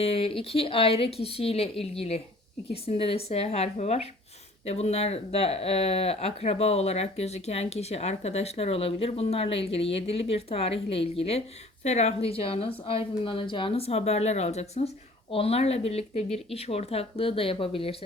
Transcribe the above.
İki ayrı kişiyle ilgili, ikisinde de S harfi var. Ve bunlar da akraba olarak gözüken kişi arkadaşlar olabilir. Bunlarla ilgili yedili bir tarihle ilgili ferahlayacağınız, aydınlanacağınız haberler alacaksınız. Onlarla birlikte bir iş ortaklığı da yapabilirsiniz.